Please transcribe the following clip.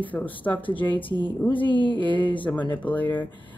Feels stuck to JT. Uzi is a manipulator.